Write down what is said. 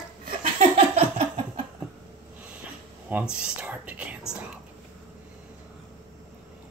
Once you start, you can't stop.